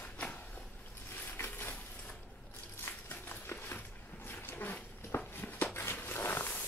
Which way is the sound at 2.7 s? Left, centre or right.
Left.